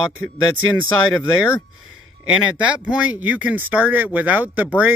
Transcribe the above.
that's inside of there. And at that point, you can start it without the brake.